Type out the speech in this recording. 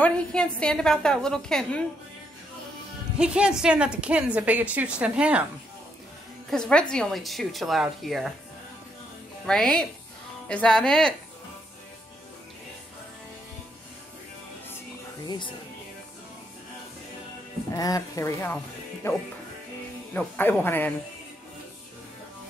What he can't stand about that little kitten? He can't stand that the kitten's a bigger chooch than him. Because Red's the only chooch allowed here. Right? Is that it? It's crazy. Here we go. Nope. Nope. I want in.